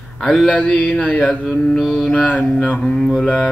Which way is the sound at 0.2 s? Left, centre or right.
Centre.